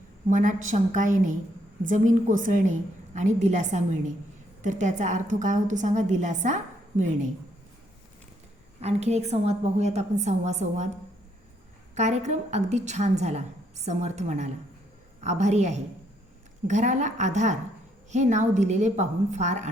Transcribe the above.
मनात शंका येणे, जमीन कोसळणे आणि दिलासा मिळणे. तर त्याचा अर्थ काय होतो सांगा? दिलासा मिळणे. आणखीन एक संवाद पाहूयात आपण, सहावा संवाद. कार्यक्रम अगदी छान झाला, समर्थ म्हणाला. आभारी आहे. घराला आधार हे नाव दिलेले पाहून फार.